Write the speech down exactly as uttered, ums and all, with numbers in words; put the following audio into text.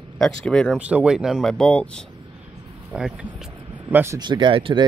Excavator, I'm still waiting on my bolts. I messaged the guy today.